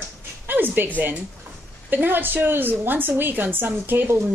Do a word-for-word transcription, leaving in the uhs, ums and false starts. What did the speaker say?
I was big then, but now it shows once a week on some cable.